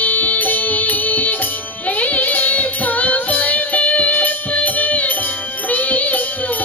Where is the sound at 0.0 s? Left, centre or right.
Left.